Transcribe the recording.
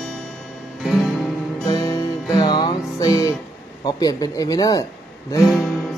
1 1 2 4พอเปลี่ยนเป็น A minor 1